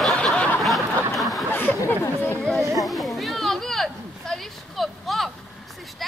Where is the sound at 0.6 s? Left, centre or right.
Centre.